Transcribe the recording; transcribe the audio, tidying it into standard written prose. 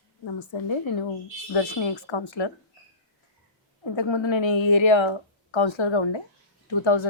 నమస్తే అండి, నేను సుదర్శిని ఎక్స్ కౌన్సిలర్. ఇంతకుముందు నేను ఈ ఏరియా కౌన్సిలర్గా ఉండే. 2000.